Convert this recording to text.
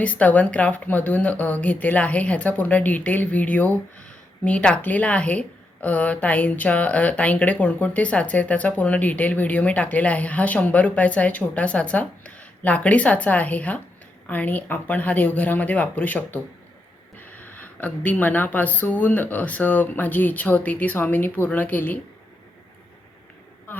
मी स्तवन क्राफ्टमधून घेतलेला आहे. ह्याचा पूर्ण डिटेल व्हिडिओ मी टाकलेला आहे. ताईंकडे कोणकोणते साचे आहेत त्याचा पूर्ण डिटेल व्हिडिओ मी टाकलेला आहे. हा 100 रुपयाचा आहे छोटा साचा, लाकडी साचा आहे हा, आणि आपण हा देवघरामध्ये वापरू शकतो. अगदी मनापासून असं माझी इच्छा होती ती स्वामींनी पूर्ण केली.